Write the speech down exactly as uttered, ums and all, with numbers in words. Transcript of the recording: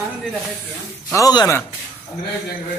او کنه.